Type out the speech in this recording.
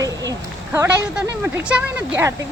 ખવડાવ્યું તો નહીં, મને રિક્ષામાં નથી ગયા હતી.